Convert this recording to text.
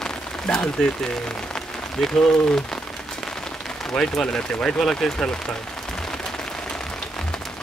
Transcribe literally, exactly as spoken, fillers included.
डाल देते हैं। देखो, वाइट वाला लेते हैं, वाइट वाला कैसा लगता है।